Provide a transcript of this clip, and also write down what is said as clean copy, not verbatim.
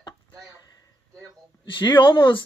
Damn devil. She almost